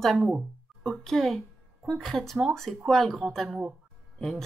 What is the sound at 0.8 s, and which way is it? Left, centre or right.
A woman's voice, centre.